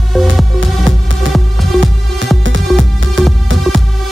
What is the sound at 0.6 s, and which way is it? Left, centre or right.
Music, right.